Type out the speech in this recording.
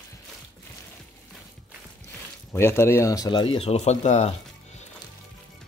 Pues ya estaría la ensaladilla, solo falta.